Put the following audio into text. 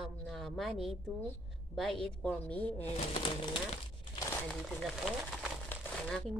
Money to buy it for me. And yan nga, andito na po ang aking